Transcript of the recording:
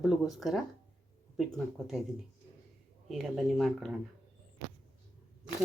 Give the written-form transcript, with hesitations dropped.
ಒಬ್ಳಿಗೋಸ್ಕರ ಉಪ್ಪಿಟ್ಟು ಮಾಡ್ಕೋತಾ ಇದ್ದೀನಿ. ಈಗ ಬನ್ನಿ ಮಾಡ್ಕೊಳ್ಳೋಣ.